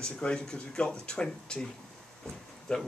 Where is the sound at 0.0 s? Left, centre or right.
Centre.